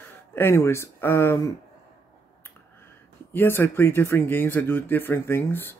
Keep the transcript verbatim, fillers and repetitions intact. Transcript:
Anyways, um, yes, I play different games, I do different things.